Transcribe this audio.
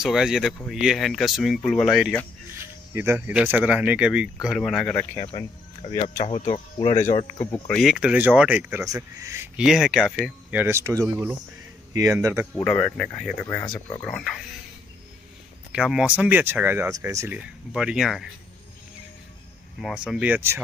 So guys ये देखो, ये है इनका स्विमिंग पूल वाला एरिया। इधर शायद रहने के भी घर बना कर रखे हैं अपन। अभी आप चाहो तो पूरा रिजॉर्ट को बुक करो। ये एक तो रिजॉर्ट है एक तरह से, ये है कैफ़े या रेस्टो जो भी बोलो। ये अंदर तक पूरा बैठने का। ये देखो यहाँ से पूरा ग्राउंड। क्या मौसम भी अच्छा है आज का, इसीलिए बढ़िया है मौसम भी अच्छा।